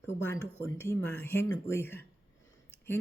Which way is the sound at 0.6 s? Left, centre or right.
Centre.